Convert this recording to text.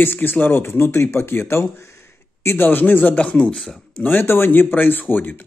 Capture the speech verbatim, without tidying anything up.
Весь кислород внутри пакетов и должны задохнуться. Но этого не происходит.